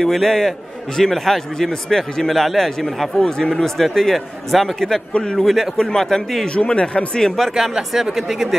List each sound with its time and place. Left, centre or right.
0.0 s a man's voice: centre
6.4 s a man's voice: left
7.3 s a man's voice: centre